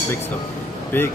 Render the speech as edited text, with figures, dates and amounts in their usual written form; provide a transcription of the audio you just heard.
Big stuff. Big.